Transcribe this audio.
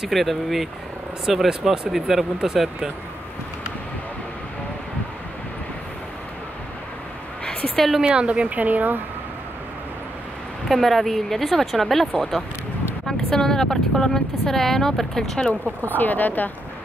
Ci credo, avevi sovraesposto di 0.7. Si sta illuminando pian pianino. Che meraviglia. Adesso faccio una bella foto. Anche se non era particolarmente sereno, perché il cielo è un po' così, vedete?